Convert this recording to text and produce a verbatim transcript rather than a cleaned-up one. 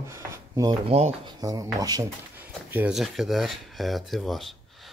Normal, yəni maşın girəcək qədər həyəti var.